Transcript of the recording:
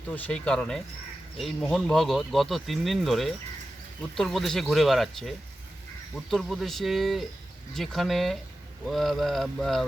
তো সেই কারণে এই মোহন ভগত গত 3 দিন ধরে উত্তরপ্রদেশে ঘুরে বেড়াচ্ছে। উত্তরপ্রদেশে যেখানে